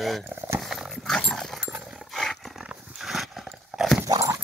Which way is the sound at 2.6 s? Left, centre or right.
Centre.